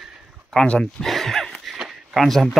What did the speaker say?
Kansan.